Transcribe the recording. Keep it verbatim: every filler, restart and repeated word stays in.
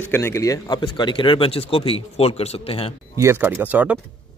करने के लिए आप इस गाड़ी के रेयर बेंचेस को भी फोल्ड कर सकते हैं। ये इस गाड़ी का स्टार्टअप।